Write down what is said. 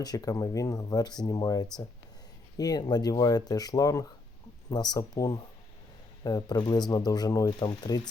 Пальчиками він вверх знімається. І надіваєте шланг на сапун приблизно довжиною там 30.